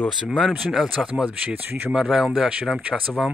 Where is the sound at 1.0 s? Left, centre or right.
Right.